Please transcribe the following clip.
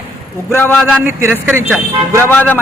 ఉగ్రవాదాన్ని తిరస్కరించాలి. ఉగ్రవాదం.